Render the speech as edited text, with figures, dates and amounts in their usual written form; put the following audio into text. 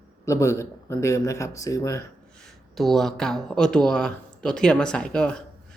ระเบิดเหมือนเดิมนะครับ ซื้อมา ตัวเก่าเออตัวเทียบมาใส่ก็